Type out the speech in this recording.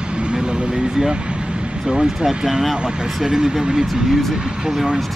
In the middle a little easier. So orange tab down and out, like I said, in the event we need to use it, you pull the orange